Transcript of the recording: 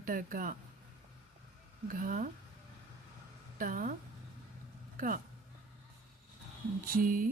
ಘ, ಟ, ಕ, ಜಿ.